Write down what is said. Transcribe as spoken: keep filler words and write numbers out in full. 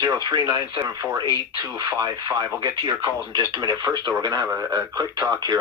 Zero three nine seven four eight two five five. We'll get to your calls in just a minute. First, though, we're gonna have a, a quick talk here.